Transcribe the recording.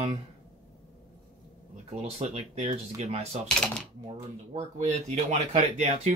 Like a little slit like there, just to give myself some more room to work with. You don't want to cut it down too